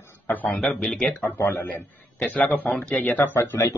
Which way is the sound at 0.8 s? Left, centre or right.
Centre.